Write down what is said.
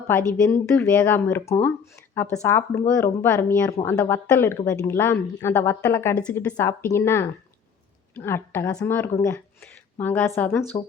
பாதி வெந்து வேகாமல் இருக்கும். அப்போ சாப்பிடும்போது ரொம்ப அருமையாக இருக்கும். அந்த வத்தல் இருக்குது பார்த்தீங்களா, அந்த வத்தலை கடிச்சிக்கிட்டு சாப்பிட்டிங்கன்னா அட்டகாசமாக இருக்குங்க. மாங்காய் சாதம்.